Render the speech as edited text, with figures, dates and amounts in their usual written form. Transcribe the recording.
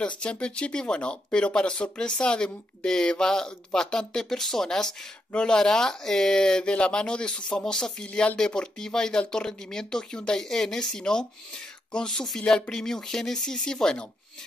Championship y bueno, pero para sorpresa de bastantes personas, no lo hará de la mano de su famosa filial deportiva y de alto rendimiento Hyundai N, sino con su filial Premium Genesis y bueno.